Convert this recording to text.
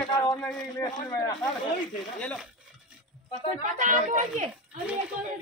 ये लो। पता है तो ये।